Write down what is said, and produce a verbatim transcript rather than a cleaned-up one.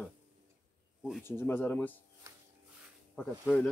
Bu üçüncü mezarımız. Fakat böyle.